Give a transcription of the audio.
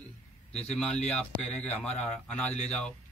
जैसे मान लिया आप कह रहे हैं कि हमारा अनाज ले जाओ।